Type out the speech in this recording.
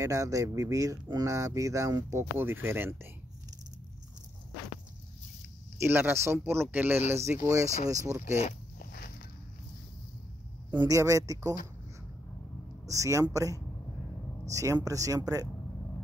De vivir una vida un poco diferente. Y la razón por lo que les digo eso es porque un diabético siempre, siempre, siempre.